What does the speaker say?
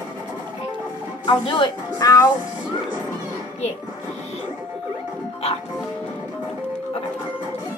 I'll do it. Ow. Yeah. Ah. Okay.